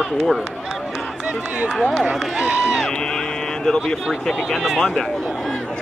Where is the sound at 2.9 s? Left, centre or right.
Centre.